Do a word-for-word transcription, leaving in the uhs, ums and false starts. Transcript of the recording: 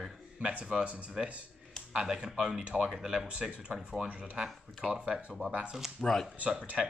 Metaverse into this, and they can only target the level six with twenty-four hundred attack with card effects or by battle. Right. So it protects.